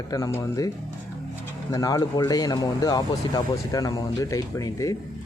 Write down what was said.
கரெக்டாக நம்ம வந்து இந்த 4 போல்டையும் நம்ம வந்து ஆப்போசிட்டாக நம்ம வந்து டைட் பண்ணிவிட்டு.